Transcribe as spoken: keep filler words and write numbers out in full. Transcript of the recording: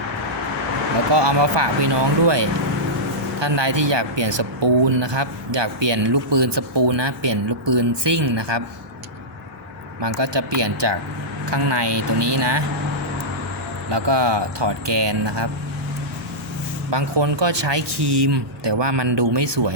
แล้วก็เอามาฝากพี่น้องด้วย ท่านใดที่อยากเปลี่ยน spool นะครับ อยากเปลี่ยนลูกปืน spool นะ เปลี่ยนลูกปืนซิ่งนะครับ มันก็จะเปลี่ยนจากข้างในตัวนี้นะ แล้วก็ถอดแกนนะครับ บางคนก็ใช้คีม แต่ว่ามันดูไม่สวย